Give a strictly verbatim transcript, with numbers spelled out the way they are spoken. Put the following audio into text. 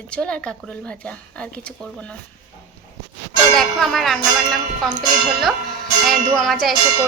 ঝোল আর কাঁকরোল ভাজা, আর কিছু করব না। তো দেখো আমার রান্না বান্না কমপ্লিট হলো। ধোয়া মাজা এসে।